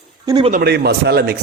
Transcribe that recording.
ഇനിയിപ്പോൾ നമ്മുടെ ഈ മസാല മിക്സ്.